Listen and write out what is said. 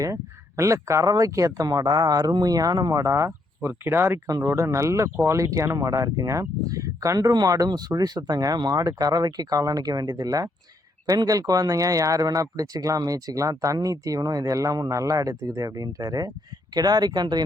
நல்ல கறவைக்கு ஏற்ற மாடா, அருமையான மாடா, ஒரு கிடாரி கன்றோட நல்ல குவாலிட்டியான மாடாக இருக்குங்க. கன்று மாடும் சுழி சுத்தங்க. மாடு கறவைக்கு காலணைக்க வேண்டியதில்லை. பெண்கள் குழந்தைங்க யார் வேணால் பிடிச்சிக்கலாம், மேய்ச்சிக்கலாம். தண்ணி தீவனம் இது எல்லாமும் நல்லா எடுத்துக்குது அப்படின்றாரு. கிடாரி கன்று.